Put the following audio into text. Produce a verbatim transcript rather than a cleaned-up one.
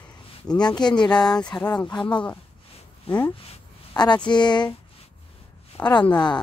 영양캔디랑 사료랑 밥 먹어. 응? 알았지? 알았나?